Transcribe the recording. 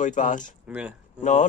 Tvoji tvář. Ne. No.